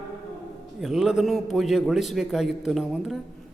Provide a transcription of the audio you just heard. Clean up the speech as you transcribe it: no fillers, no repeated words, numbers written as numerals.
ಎಲ್ಲದನ್ನೂ ಪೂಜೆಗೊಳಿಸಬೇಕಾಗಿತ್ತು ನಾವು ಅಂದ್ರೆ.